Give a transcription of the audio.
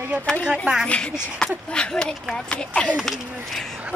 យកទៅឃើញបាន។